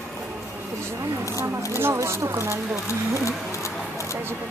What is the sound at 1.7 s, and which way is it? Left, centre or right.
Speech, right.